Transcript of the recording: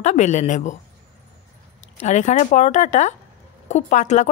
বেলে নেব। আর এখানে পরোটাটা খুব পাতলা।